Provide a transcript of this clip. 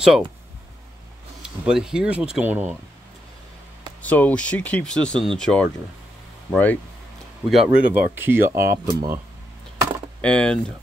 So, but here's what's going on. So she keeps this in the charger, right? We got rid of our Kia Optima, and